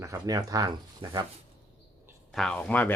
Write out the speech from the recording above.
นะครับ แนวทางนะครับ ถ้าออกมาแบบ